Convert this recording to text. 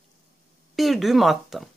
Bir düğüm attım.